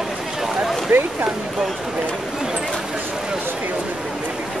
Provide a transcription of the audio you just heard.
Hij heeft weken aan die boot gewerkt. Schilderde.